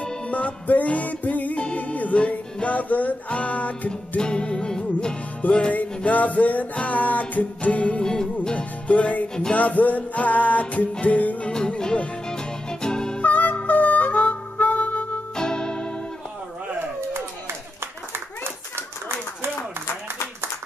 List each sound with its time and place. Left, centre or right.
0.0 s music: left
1.6 s music: left
4.2 s music: left
5.7 s music: left
8.0 s music: left
8.8 s music: left
11.4 s music: left
13.2 s harmonica: left
15.3 s music: centre